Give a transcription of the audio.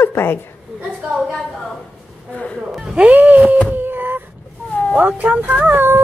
Bag. Let's go. We gotta go. Hey! Welcome home.